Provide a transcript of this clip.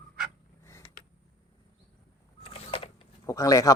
พบครั้งแรกครับ